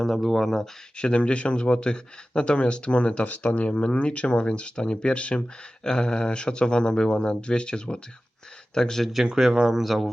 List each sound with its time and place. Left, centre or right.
0.0 s speech: centre
0.9 s speech: left
9.2 s speech: centre